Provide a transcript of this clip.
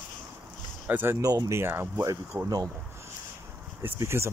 as I normally am, whatever you call normal. It's because